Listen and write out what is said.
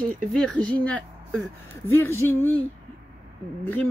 Virginie.